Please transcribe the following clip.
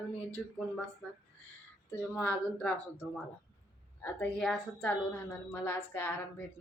हे चिटकून बसणार, त्याच्यामुळे अजून त्रास होतो मला. आता हे असंच चालू राहणार, मला आज काय आराम भेटणार.